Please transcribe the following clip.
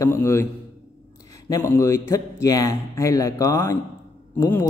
Mọi người. Nếu mọi người thích gà hay là có muốn mua.